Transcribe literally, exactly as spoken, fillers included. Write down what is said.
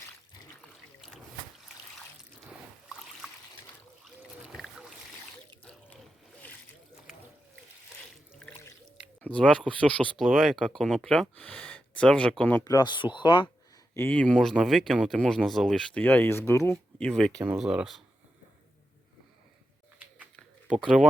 Зверху все, що спливе, яка конопля, це вже конопля суха, її можна викинути, можна залишити. Я її зберу і викину зараз. Покриваю.